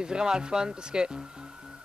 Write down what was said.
C'est vraiment le fun parce que.